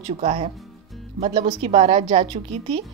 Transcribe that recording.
चुका है, मतलब उसकी बारात जा चुकी थी।